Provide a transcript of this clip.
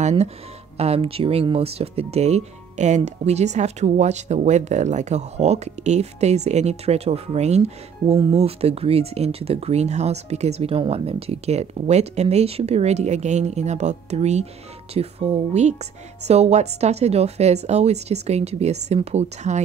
sun during most of the day, and we just have to watch the weather like a hawk. If there's any threat of rain, we'll move the grids into the greenhouse because we don't want them to get wet, and they should be ready again in about 3 to 4 weeks. So what started off as, oh, it's just going to be a simple